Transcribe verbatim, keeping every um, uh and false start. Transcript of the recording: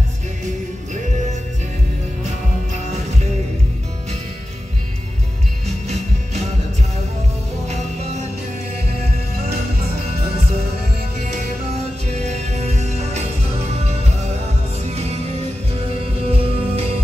Fate written on my face. Not a tightrope walk but dance, uncertain game of chance, but I'll see it through.